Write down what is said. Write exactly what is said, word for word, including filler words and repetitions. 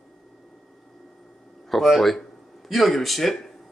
Hopefully. But you don't give a shit.